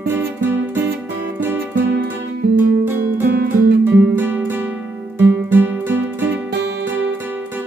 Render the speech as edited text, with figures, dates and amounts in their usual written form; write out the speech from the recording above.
(no speech)